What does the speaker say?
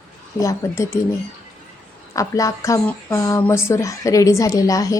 या पद्धतीने आपला अख्खा मसूर रेडी झालेला आहे.